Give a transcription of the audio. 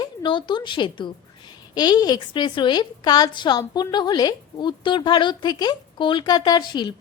নতুন সেতু। এই এক্সপ্রেসওয়ের কাজ সম্পূর্ণ হলে উত্তর ভারত থেকে কলকাতার শিল্প।